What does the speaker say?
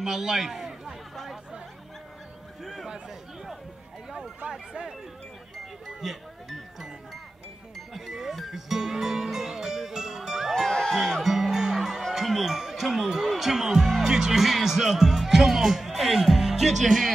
My life. Hey, yo, 5 cents. Yeah. Yeah. Come on, come on, come on, get your hands up. Come on, hey, get your hands.